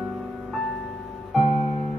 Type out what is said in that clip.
(no speech)